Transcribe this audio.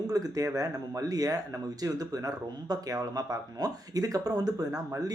உங்களுக்கு தேவை நம்ம மல்லியை நம்ம விஜய் வந்து பார்த்தீங்கன்னா ரொம்ப கேவலமாக பார்க்கணும். இதுக்கப்புறம் வந்து பார்த்தீங்கன்னா மல்லி.